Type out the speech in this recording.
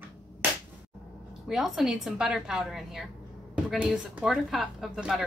We also need some butter powder in here. We're going to use a quarter cup of the butter.